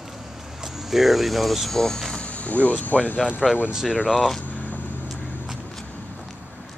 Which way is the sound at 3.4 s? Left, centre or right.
Centre.